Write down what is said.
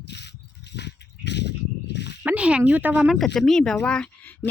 มันแห้งอยู่ แต่ว่ามันก็จะมีแบบว่า